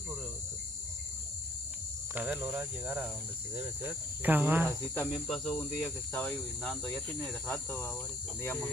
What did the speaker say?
Tal vez lograr llegar a donde se debe ser. Cabal. Sí, así también pasó un día que estaba lloviznando, ya tiene rato ahora, digamos.